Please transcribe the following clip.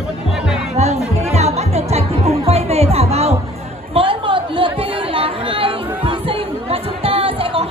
Vâng, khi nào bắt được trạch thì cùng quay về thả vào. Mỗi một lượt thi là 2 thí sinh và chúng ta sẽ có.